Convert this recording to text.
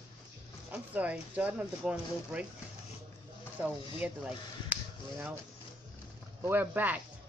I'm sorry, Jordan had to go on a little break. So we had to, like, you know. But we're back.